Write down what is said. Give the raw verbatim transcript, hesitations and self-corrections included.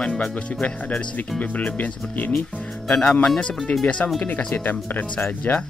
Bagus juga ya, ada sedikit berlebihan seperti ini. Dan amannya seperti biasa mungkin dikasih tempered saja.